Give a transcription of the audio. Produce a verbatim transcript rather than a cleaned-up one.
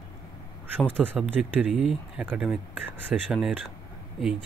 সমস্ত সাবজেক্টেরই একাডেমিক সেশনের এই।